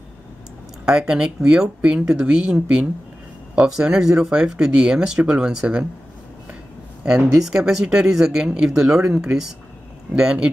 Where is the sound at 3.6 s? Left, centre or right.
Centre.